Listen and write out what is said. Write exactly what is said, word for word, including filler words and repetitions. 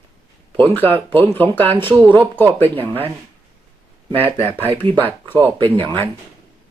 ผลผลของการสู้รบก็เป็นอย่างนั้น แม้แต่ภัยพิบัติก็เป็นอย่างนั้น